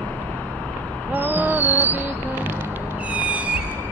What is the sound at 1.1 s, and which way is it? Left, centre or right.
Music, right.